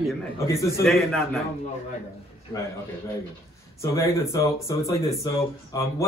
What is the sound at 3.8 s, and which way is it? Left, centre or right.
Speech, centre.